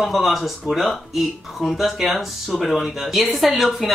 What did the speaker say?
Un poco más oscuro y juntos quedan súper bonitos. Y este es el look final.